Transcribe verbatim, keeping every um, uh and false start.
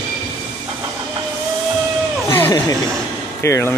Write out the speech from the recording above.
Here, let me.